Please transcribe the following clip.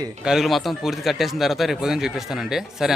గలుగులు మొత్తం పూర్తి కట్టేసిన తర్వాత రేపు ఉదయం చూపిస్తానండి. సరే.